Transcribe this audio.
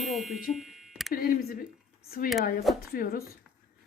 Olduğu için şöyle elimizi bir sıvı yağa batırıyoruz.